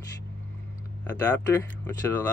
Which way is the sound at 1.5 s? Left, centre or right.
Centre.